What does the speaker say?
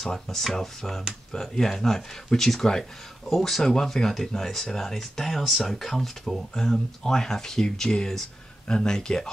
Myself, but yeah, no, which is great. Also, one thing I did notice about is they are so comfortable. I have huge ears and they get